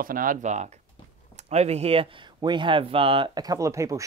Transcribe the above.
An aardvark. Over here we have a couple of people.